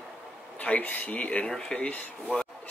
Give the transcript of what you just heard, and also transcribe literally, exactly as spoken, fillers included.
Type C interface? What?